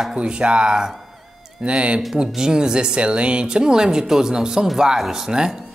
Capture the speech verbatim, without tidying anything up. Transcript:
Maracujá, né? Pudins excelentes. Eu não lembro de todos não, são vários, né?